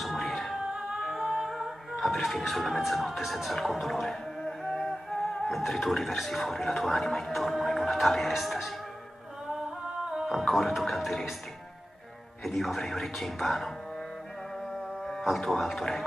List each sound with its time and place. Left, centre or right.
0.0 s music: centre
0.7 s music: centre
5.5 s a man's voice: centre
10.1 s music: centre
10.4 s a man's voice: centre
12.4 s a man's voice: centre
15.0 s speech: centre